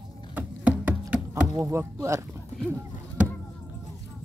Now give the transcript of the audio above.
Allahu Akbar.